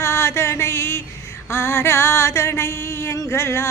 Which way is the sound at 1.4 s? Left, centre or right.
Left.